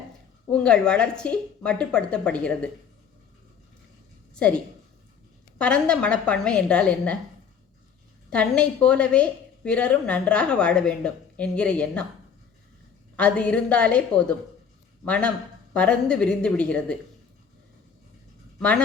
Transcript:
உங்கள் வளர்ச்சி மட்டுப்படுத்தப்படுகிறது. சரி, பரந்த மனப்பான்மை என்றால் என்ன? தன்னை போலவே பிறரும் நன்றாக வாழ வேண்டும் என்கிற எண்ணம். அது இருந்தாலே போதும், மனம் பரந்து விரிந்து விடுகிறது. மனம்.